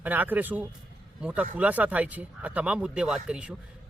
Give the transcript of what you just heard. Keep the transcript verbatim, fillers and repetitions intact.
અને આખરે શું મોટા ખુલાસા થાય છે, આ તમામ મુદ્દે વાત કરીશું.